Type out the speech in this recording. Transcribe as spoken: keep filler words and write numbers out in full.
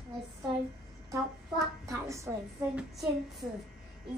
水，桃花潭水深千尺。